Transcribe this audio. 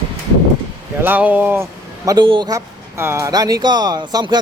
เดี๋ยวเรามาดูครับด้านนี้ก็ซ่อมเครื่อง